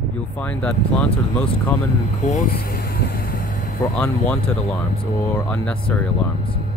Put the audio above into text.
You'll find that plants are the most common cause for unwanted alarms or unnecessary alarms.